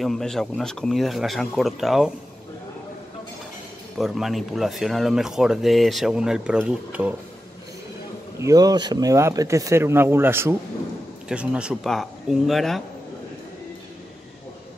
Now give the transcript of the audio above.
¿Ves? Algunas comidas las han cortado por manipulación a lo mejor de según el producto. Yo se me va a apetecer una gulasú, que es una sopa húngara.